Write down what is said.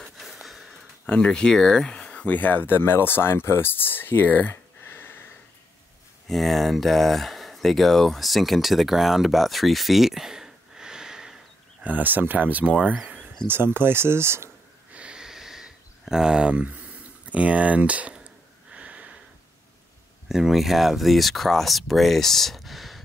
Under here, we have the metal signposts here, and they go sink into the ground about 3 feet, sometimes more in some places. And then we have these cross brace